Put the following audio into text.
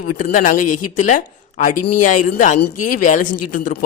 விட்டுருந்தா நாங்கள் எகிப்தில் அடிமையாக இருந்து அங்கேயே வேலை செஞ்சுட்டு இருந்திருப்போம்.